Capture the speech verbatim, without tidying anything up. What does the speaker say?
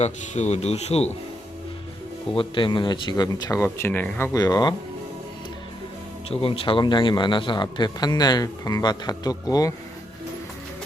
박스 누수 그것 때문에 지금 작업 진행하고요. 조금 작업량이 많아서 앞에 판넬 반바 다 뜯고.